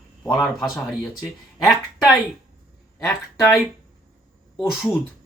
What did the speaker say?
বলার ভাষা হারিয়ে যাচ্ছে। একটাই একটাই ওষুধ।